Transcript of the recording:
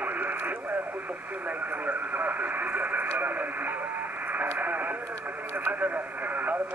Heel erg goed op 10 meter weer. Dingen kunnen we.